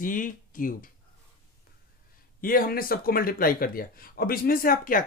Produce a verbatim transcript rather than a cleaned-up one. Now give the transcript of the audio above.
C cube. ये हमने सबको मल्टीप्लाई कर दिया। अब इसमें से आप क्या